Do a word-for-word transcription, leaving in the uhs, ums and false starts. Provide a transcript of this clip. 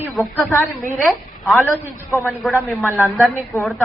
ఒక్కసారి మీరే ఆలోచించుకోమని కూడా మిమ్మల్ని అందరినీ కోరుతా.